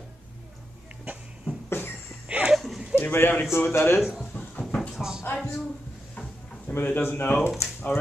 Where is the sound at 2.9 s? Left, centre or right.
Left.